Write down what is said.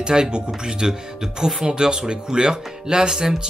Détails, beaucoup plus de profondeur sur les couleurs. Là, c'est un petit